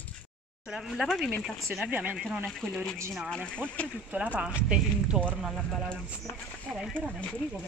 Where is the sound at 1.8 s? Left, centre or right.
Right.